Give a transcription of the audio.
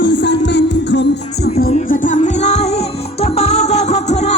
สันเป็นคมซึ่งผมก็ทำให้ไหลกระเป๋าก็ขอบคุณ